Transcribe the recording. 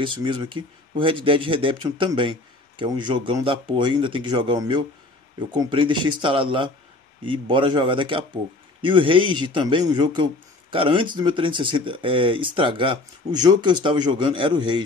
Isso mesmo aqui, o Red Dead Redemption também, que é um jogão da porra, ainda tem que jogar o meu. Eu comprei e deixei instalado lá e bora jogar daqui a pouco. E o Rage também, um jogo que eu, cara, antes do meu 360 estragar, o jogo que eu estava jogando era o Rage.